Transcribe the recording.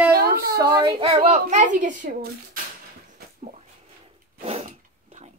We're sorry. All right, well, Matthew gets to shoot one more. Time.